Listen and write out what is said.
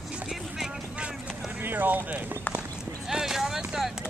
We'd be here all day. Oh, you're almost done.